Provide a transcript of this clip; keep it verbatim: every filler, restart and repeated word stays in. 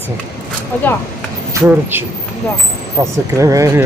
Pa da. Čvrći. Da. Pa se kreveri.